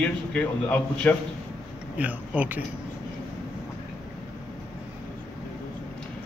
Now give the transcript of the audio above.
Gears, okay, on the output shaft. Yeah, okay.